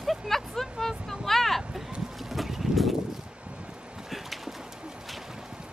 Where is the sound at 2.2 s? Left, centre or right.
Centre.